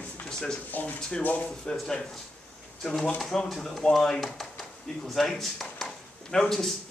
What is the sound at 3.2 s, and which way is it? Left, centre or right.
Speech, centre.